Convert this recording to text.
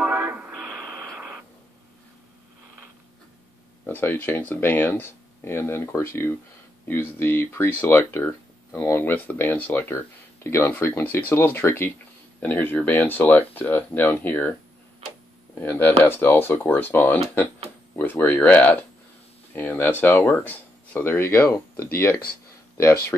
That's how you change the bands. And then of course you use the preselector along with the band selector to get on frequency. It's a little tricky. And here's your band select down here. And that has to also correspond with where you're at. And that's how it works. So there you go, the DX-3.